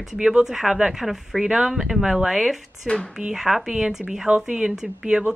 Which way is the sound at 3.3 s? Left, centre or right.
Centre.